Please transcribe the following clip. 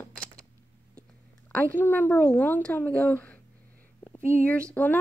I can remember a long time ago, a few years, well, not